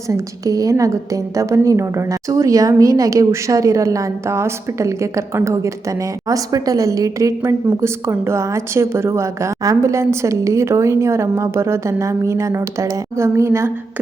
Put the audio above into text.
ಸಂಚಿಕೆ ಏನಾಗುತ್ತೆ ಅಂತ ಬನ್ನಿ ನೋಡೋಣ. ಸೂರ್ಯ ಮೀನಾಗೆ ಹುಷಾರಿರಲ್ಲ ಅಂತ ಹಾಸ್ಪಿಟಲ್ಗೆ ಕರ್ಕೊಂಡು ಹೋಗಿರ್ತಾನೆ. ಹಾಸ್ಪಿಟಲ್ ಅಲ್ಲಿ ಟ್ರೀಟ್ಮೆಂಟ್ ಮುಗಿಸ್ಕೊಂಡು ಆಚೆ ಬರುವಾಗ ಆಂಬ್ಯುಲೆನ್ಸ್ ಅಲ್ಲಿ ರೋಹಿಣಿಯವರಮ್ಮ ಬರೋದನ್ನ ಮೀನಾ ನೋಡ್ತಾಳೆ. ಆಗ ಮೀನಾ,